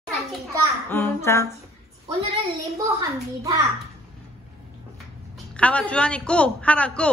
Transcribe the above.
합니다. 응, 자. 오늘은 림보 합니다. 가봐, 주한이 go! 하라 go!